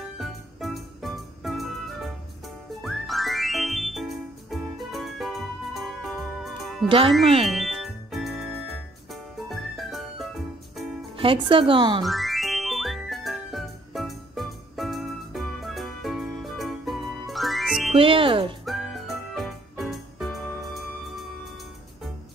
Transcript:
Diamond, hexagon, square.